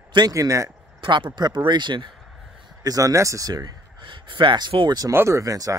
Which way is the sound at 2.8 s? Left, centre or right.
Right.